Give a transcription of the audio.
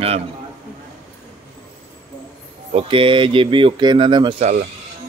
Ngam. Okey, JB okey, nadai masalah.